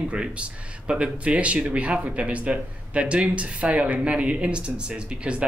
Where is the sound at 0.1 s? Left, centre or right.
Centre.